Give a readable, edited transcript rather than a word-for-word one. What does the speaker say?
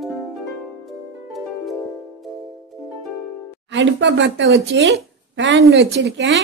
அடுப்பை பற்ற வச்சு பேன் வச்சுருக்கேன்.